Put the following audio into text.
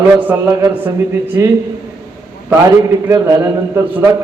सल्लागार समितीची तारीख डिक्लेअर झाल्यानंतर सुद्धा.